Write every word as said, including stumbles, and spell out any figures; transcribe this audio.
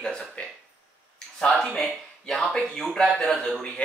कर सकते हैं। साथ ही में यहाँ पे एक you trap देना जरूरी है।